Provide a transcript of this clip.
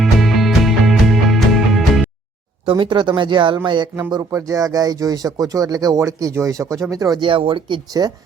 તો મિત્રો, તમે જે હાલમાં એક નંબર ઉપર જે આ ગાય જોઈ શકો છો, એટલે કે ઓળકી જોઈ શકો છો. મિત્રો, જે આ ઓળકી જ છે.